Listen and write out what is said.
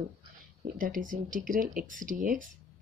That is integral x dx.